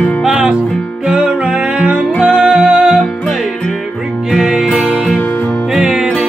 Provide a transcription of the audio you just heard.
I skipped around, love, played every game. And